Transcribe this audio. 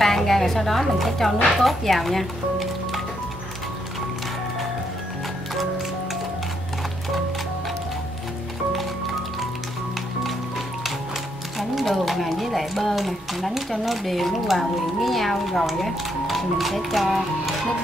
Tan ra rồi sau đó mình sẽ cho nước cốt vào nha. Đánh đường này với lại bơ nè, mình đánh cho nó đều, nó hòa quyện với nhau rồi á thì mình sẽ cho nước.